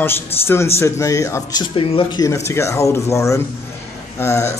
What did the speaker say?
Still in Sydney. I've just been lucky enough to get hold of Lauren.